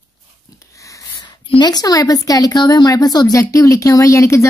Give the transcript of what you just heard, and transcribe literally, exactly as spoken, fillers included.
Next हमारे पास क्या लिखा हुआ है, हमारे पास ऑब्जेक्टिव लिखे हुए हैं, यानी कि जब।